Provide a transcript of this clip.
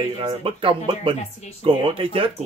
Bất công bất bình của cái chết của.